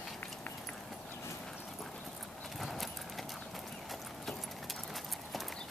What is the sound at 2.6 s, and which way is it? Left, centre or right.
Horse, centre.